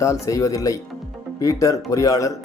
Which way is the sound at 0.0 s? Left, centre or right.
Left.